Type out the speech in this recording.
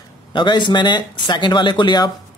Now guys, मैंने second वाले को लिया।